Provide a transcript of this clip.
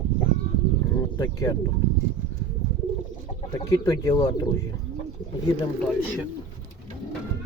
Ну, таке тут. Такі то діла, друзі. Їдемо далі.